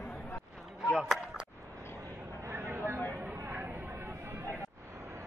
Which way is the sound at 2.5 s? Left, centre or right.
Right.